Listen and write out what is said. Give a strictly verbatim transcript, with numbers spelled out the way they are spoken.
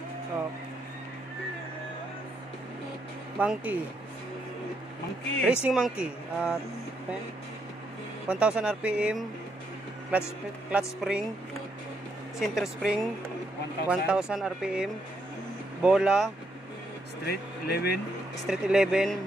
Oh. Monkey. Monkey. Racing Monkey. At one thousand R P M, clutch, clutch spring, center spring, one thousand R P M, bola, Street eleven, Street eleven.